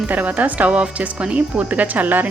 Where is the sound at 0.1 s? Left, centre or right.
Right.